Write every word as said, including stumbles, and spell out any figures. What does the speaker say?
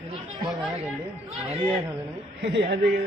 पर्दैन त्यसले भनिरहेको छैन।